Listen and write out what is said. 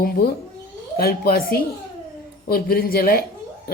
சோம்பு, கல்பாசி, ஒரு பிரிஞ்சலை.